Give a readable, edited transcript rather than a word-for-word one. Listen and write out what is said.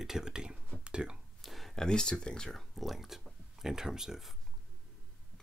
Creativity, too. And these two things are linked in terms of